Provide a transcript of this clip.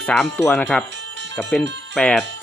3 ตัวนะครับก็เป็น 8